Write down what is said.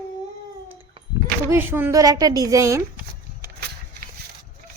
খুবই সুন্দর একটা ডিজাইন।